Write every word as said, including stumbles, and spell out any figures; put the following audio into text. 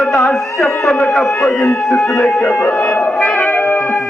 దాస్యమ్మనకు అప్పగించితినే కదా.